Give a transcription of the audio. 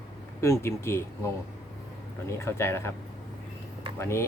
อึ้งกิมกี่งง ตอนนี้เข้าใจแล้วครับ วันนี้